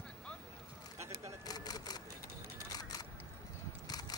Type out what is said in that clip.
آخر 3.